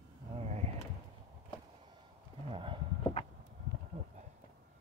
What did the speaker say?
All right. Yeah. Oh.